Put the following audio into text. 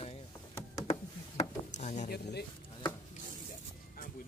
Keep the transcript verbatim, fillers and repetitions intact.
Anyar iki.